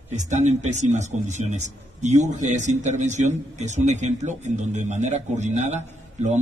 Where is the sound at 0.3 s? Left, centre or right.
Right.